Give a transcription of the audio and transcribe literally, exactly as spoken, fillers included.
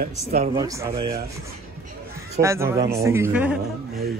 Starbucks araya sokmadan olmuyor.